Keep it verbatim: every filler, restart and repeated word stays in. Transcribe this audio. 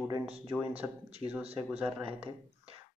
students जो इन सब चीज़ों से गुज़र रहे थे,